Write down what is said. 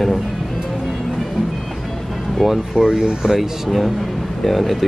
Ano, 1.4 yung price niya. Yan, ito.